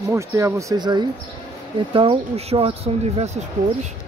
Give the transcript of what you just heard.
Mostrei a vocês aí. Então, os shorts são diversas cores.